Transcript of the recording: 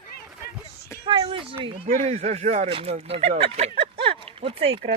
Хай лежить. Ну бери, зажарим на завтра. Оцей.